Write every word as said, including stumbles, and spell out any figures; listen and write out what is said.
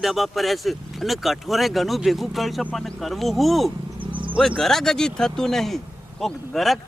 ડબ્બા પડ્યા છે અને કઠોરે ઘણું ભેગું કર્યું છે, પણ કરવું હું? કોઈ ગરાગ હજી થતું નહીં. કોક ગરાક.